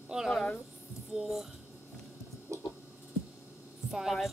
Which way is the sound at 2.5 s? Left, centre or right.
Right.